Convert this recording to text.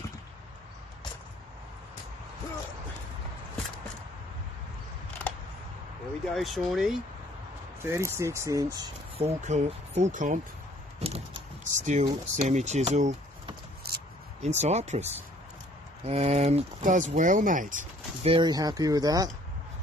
There we go, Shawnee. 36 inch full comp steel semi-chisel in cypress. Does well, mate. Very happy with that.